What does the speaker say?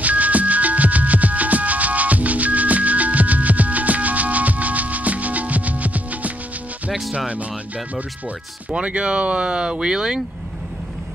Next time on Bent Motorsports. Want to go wheeling?